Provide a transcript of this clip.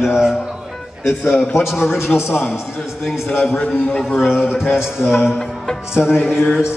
It's a bunch of original songs. These are things that I've written over the past 7-8 years.